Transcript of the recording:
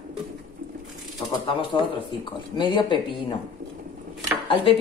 Lo cortamos todo a trocicos. Medio pepino. Al pepino.